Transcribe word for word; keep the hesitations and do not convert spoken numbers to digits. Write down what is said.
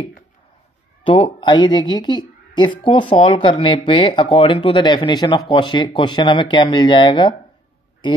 तो आइए देखिए कि इसको सॉल्व करने पे according to the definition of question हमें क्या मिल जाएगा।